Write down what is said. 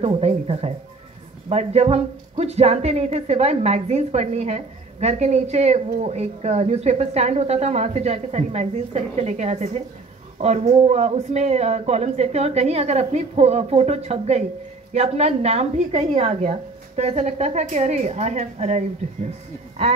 तो होता ही नहीं था खैर, बट जब हम कुछ जानते नहीं थे सिवाय मैगजीन्स पढ़नी है, घर के नीचे वो एक न्यूज़पेपर स्टैंड होता था, वहाँ से जाके सारी मैगजीन्स खरीद के लेके आते थे और वो उसमें कॉलम्स देखते और कहीं अगर अपनी फ़ोटो छप गई या अपना नाम भी कहीं आ गया तो ऐसा लगता था कि अरे, I have arrived.